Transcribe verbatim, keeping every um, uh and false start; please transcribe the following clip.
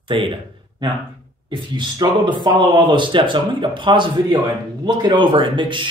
theta. Now, if you struggle to follow all those steps, I want you to pause the video and look it over and make sure.